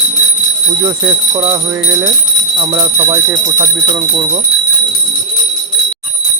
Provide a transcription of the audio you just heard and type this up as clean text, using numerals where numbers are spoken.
পুজো শেষ করা হয়ে গেলে আমরা সবাইকে প্রসাদ বিতরণ করব।